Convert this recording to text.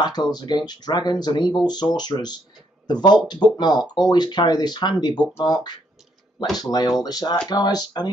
Battles against dragons and evil sorcerers. The Vault bookmark. Always carry this handy bookmark. Let's lay all this out, guys, and